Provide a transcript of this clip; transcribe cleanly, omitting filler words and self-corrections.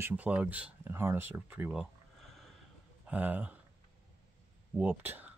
Plugs and harness are pretty well whooped.